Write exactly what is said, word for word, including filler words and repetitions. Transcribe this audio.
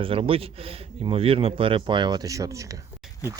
Зробити, ймовірно, перепаювати щоточки. І